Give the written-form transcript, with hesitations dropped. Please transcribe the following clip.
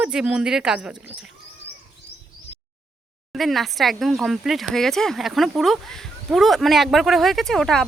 যে মন্দিরের কাজ বাজগুলো। চলো, আমাদের নাচটা একদম কমপ্লিট হয়ে গেছে, এখনও পুরো পুরো মানে একবার করে হয়ে গেছে, ওটা।